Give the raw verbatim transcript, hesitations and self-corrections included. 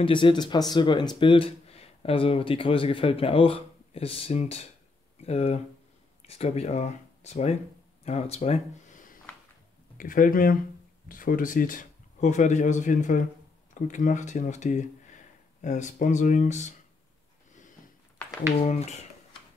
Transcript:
Und ihr seht, es passt sogar ins Bild. Also die Größe gefällt mir auch. Es sind, äh, ist glaube ich A zwei. Ja, A zwei. Gefällt mir. Das Foto sieht hochwertig aus auf jeden Fall. Gut gemacht. Hier noch die äh, Sponsorings. Und